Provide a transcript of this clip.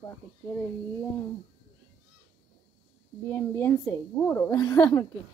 Para que quede bien, bien, bien seguro, ¿verdad? Porque